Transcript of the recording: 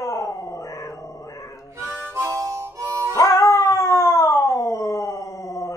(no speech)